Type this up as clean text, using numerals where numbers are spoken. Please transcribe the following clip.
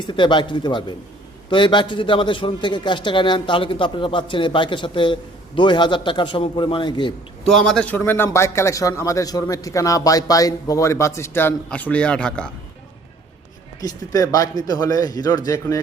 কিস্তিতে বাইকটি নিতে পারবেন। তো এই বাইকটি যদি আমাদের শোরুম থেকে ক্যাশ টাকা নেন, তাহলে কিন্তু আপনারা পাচ্ছেন এই বাইকের সাথে 2000 টাকার সম পরিমাণে গিফট। তো আমাদের শোরুমের নাম বাইক কালেকশন। আমাদের শোরুমের ঠিকানা বাইপাইল, বগাবাড়ি বাস স্ট্যান্ড, আশুলিয়া, ঢাকা। কিস্তিতে বাইক নিতে হলে হিরোর যে কোনো।